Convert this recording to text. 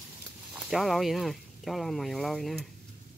Chó lôi gì nữa, chó lôi mèo lôi nữa.